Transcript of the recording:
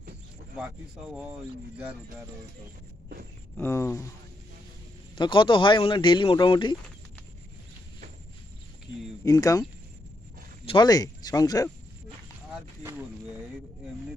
বাকি সব হয় ইধার উধার ওই সব। ও, তো কত হয় মানে ডেলি মোটামুটি? কি? ইনকাম চলে সংসার? আর কি বলবে, এমনি।